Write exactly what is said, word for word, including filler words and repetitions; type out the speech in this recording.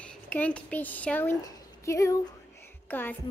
Going to be showing you guys.